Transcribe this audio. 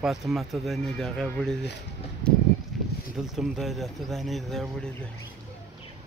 پاته ماته دانې دي، هغه وړې دي. دلته هم دا دي، اته دانې دي، دا وړې دي.